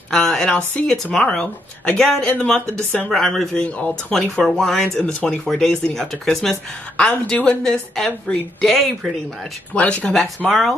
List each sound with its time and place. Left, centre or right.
0.1 s speech: centre
3.6 s speech: left
4.1 s speech: centre
9.8 s speech: centre
10.4 s speech: centre